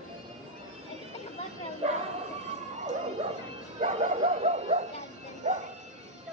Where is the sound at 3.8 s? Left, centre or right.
Right.